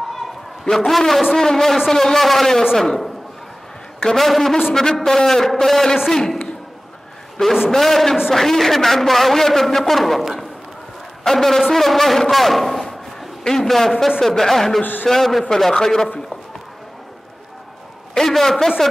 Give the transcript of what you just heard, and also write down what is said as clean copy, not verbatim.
يقول رسول الله صلى الله عليه وسلم كما في مسند الطيالسي بإسناد صحيح عن معاوية بن قرة أن رسول الله قال: إذا فسد أهل الشام فلا خير فيكم. إذا فسد.